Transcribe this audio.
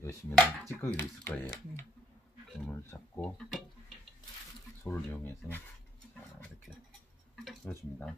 여시면 찌꺼기도 있을 거예요. 놈을 잡고 솔을 이용해서 자, 이렇게 풀어줍니다.